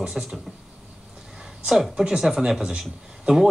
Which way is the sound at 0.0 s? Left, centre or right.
Centre.